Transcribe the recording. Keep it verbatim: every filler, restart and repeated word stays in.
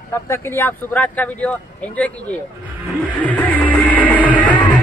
तब तक के लिए आप शुभराज का वीडियो एंजॉय कीजिए।